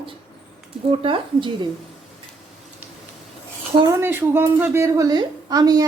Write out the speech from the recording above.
গোটা জিরে। ফোড়নে সুগন্ধ বের হলে আমি